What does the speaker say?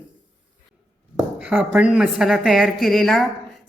हा आपण मसाला तयार केलेला.